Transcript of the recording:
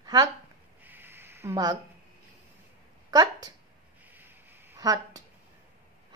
Hug, mug, cut, hut.